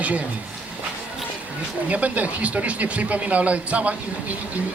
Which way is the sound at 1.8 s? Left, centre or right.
Right.